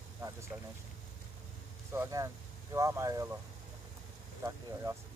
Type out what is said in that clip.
not just our nation. So again, Iwama Yellow.